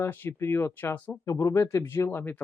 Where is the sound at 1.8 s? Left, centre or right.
Left.